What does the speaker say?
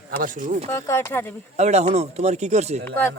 আবার শুরু। কয় কয়টা দিবি? আবেটা শোনো, তোমার কি করছে? কয়।